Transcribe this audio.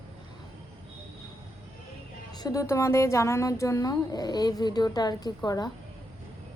শুধু তোমাদের জানানোর জন্য এই ভিডিওটা আর কি করা।